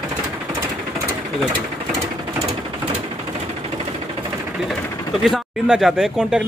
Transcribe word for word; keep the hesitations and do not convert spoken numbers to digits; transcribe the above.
ये देखो, ठीक है। तो किसान खरीदना चाहते हैं, कॉन्टैक्ट।